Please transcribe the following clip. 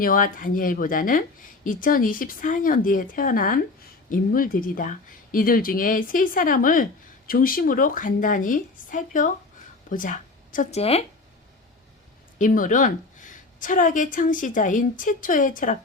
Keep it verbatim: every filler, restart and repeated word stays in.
와 다니엘보다는 이천이십사 년 뒤에 태어난 인물들이다. 이들 중에 세 사람을 중심으로 간단히 살펴보자. 첫째 인물은 철학의 창시자인 최초의 철학.